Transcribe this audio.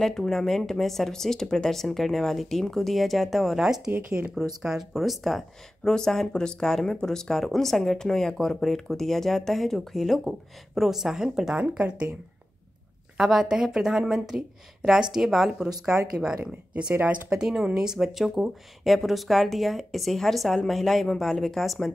Tournament में सर्वश्रेष्ठ प्रदर्शन करने वाली टीम को दिया जाता है। और राष्ट्रीय खेल पुरस्कार प्रोत्साहन पुरस्कार में पुरस्कार उन संगठनों या कॉरपोरेट को दिया जाता है जो खेलों को प्रोत्साहन प्रदान करते हैं। अब आता है प्रधानमंत्री राष्ट्रीय बाल पुरस्कार के बारे में, जिसे राष्ट्रपति ने 19 बच्चों को यह पुरस्कार दिया है। इसे हर साल महिला एवं बाल विकास।